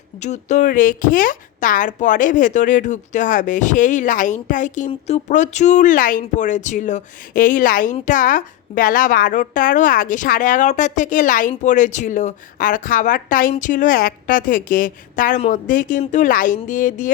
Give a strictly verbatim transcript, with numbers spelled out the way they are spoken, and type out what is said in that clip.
জুতো রেখে তারপরে ভেতরে ঢুকতে হবে। সেই লাইনটায় কিন্তু প্রচুর লাইন পড়েছিল। এই লাইনটা বেলা বারোটারও আগে, সাড়ে এগারোটা থেকে লাইন পড়েছিল, আর খাবার টাইম ছিল একটা থেকে। তার মধ্যেই কিন্তু লাইন দিয়ে দিয়ে।